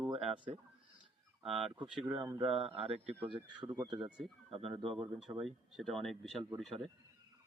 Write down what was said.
আছে। আর খুব শীঘ্রই আমরা আরেকটি প্রজেক্ট শুরু করতে যাচ্ছি, আপনারা দোয়া করবেন সবাই, সেটা অনেক বিশাল পরিসরে।